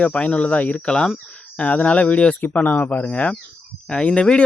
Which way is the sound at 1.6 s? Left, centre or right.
Left.